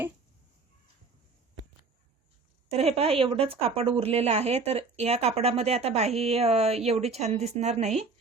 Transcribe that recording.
तर हे पहा, एवढंच कापड उरलेलं आहे. तर या कापडामध्ये आता बाही एवढी छान दिसणार नाही.